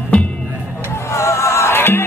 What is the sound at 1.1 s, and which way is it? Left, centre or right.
Music, left.